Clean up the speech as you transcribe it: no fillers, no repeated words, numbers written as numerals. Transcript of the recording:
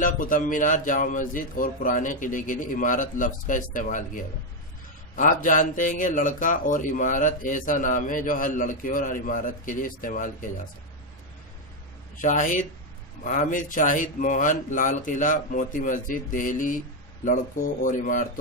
कुतुब मीनार, जामा मस्जिद और पुराने किले के लिए इमारत लफ्ज़ का इस्तेमाल किया गया। आप जानते हैं कि लड़का और इमारत ऐसा नाम है जो हर लड़के और हर इमारत के लिए इस्तेमाल किया जा सकता है। शाहिद हामिद शाहिद मोहन, लाल किला, मोती मस्जिद, दिल्ली लड़कों और इमारतों।